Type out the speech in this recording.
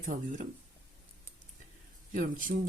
Alıyorum. Diyorum ki şimdi.